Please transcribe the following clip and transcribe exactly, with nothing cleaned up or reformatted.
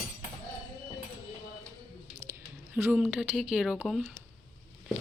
রুমটা ঠিক এরকম।